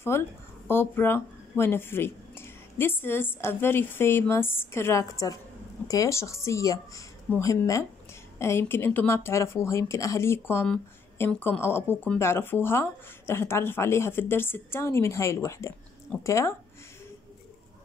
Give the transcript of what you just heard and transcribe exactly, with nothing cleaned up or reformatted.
Oprah Winfrey. This is a very famous character. Okay, شخصية مهمة، يمكن أنتم ما بتعرفوها، يمكن أهاليكم، أمكم أو أبوكم بيعرفوها. رح نتعرف عليها في الدرس الثاني من هاي الوحدة. Okay.